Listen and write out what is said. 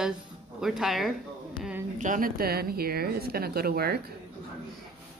We're tired, and Jonathan here is gonna go to work.